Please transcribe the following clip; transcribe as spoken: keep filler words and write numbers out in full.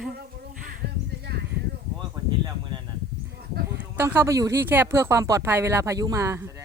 โอ้ยคนเห็นแล้วมือนั้นน่ะ ต้องเข้าไปอยู่ที่แคบเพื่อความปลอดภัยเวลาพายุมา แสด